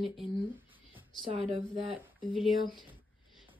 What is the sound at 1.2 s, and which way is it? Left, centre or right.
Speech, centre.